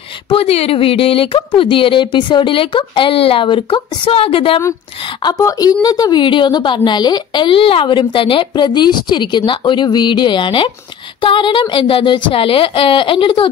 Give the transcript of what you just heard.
പുതിയൊരു വീഡിയോയിലേക്കും പുതിയൊരു എപ്പിസോഡിലേക്കും എല്ലാവർക്കും സ്വാഗതം. അപ്പോൾ ഇന്നത്തെ വീഡിയോ എന്ന് പറഞ്ഞാൽ എല്ലാവരും തന്നെ പ്രതീക്ഷിച്ചിരിക്കുന്ന ഒരു വീഡിയോയാണ്. കാരണം എന്താന്ന് വെച്ചാൽ എന്റെ അടുത്ത്